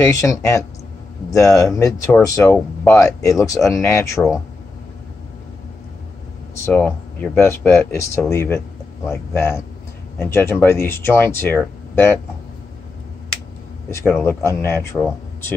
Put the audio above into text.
At the mid-torso, but it looks unnatural. So your best bet is to leave it like that. And judging by these joints here, that is going to look unnatural too.